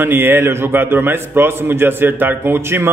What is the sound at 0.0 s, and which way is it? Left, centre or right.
A man's voice, right.